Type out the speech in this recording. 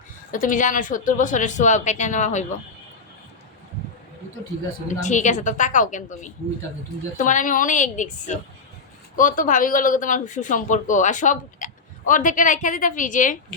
তো তুমি জানো 70 বছরের সোয়াব কেটে নেওয়া হইব। তো ঠিক আছে, কিন্তু আমি ঠিক আছে, তো তাকাও কেন তুমি? ওই তাকে তুমি দেখছো। তোমার আমি অনেক দেখছি, কত ভাবি গেল তোমার সুসম্পর্ক, আর সব অর্ধেকটা রাখা দিতা ফ্রিজে।